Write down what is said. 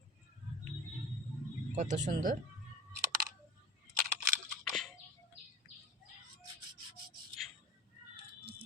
কত সুন্দর।